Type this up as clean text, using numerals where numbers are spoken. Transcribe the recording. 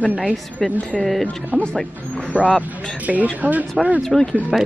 A nice vintage, almost like cropped beige colored sweater. It's really cute. By